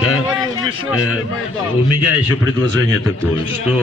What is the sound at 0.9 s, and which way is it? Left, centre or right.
Speech, left.